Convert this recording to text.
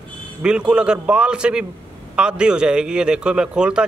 बिल्कुल अगर बाल से भी आधी हो जाएगी। ये देखो मैं खोलता।